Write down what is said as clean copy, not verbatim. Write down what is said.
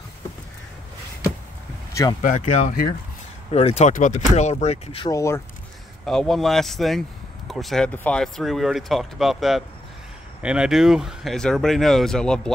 Jump back out here. We already talked about the trailer brake controller. One last thing. Of course, I had the 5.3. We already talked about that. And I do, as everybody knows, I love black.